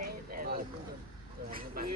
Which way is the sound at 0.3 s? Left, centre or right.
Right.